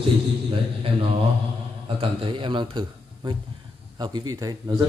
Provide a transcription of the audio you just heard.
Đấy, em nó cảm thấy em đang thử. Quý vị thấy nó rất.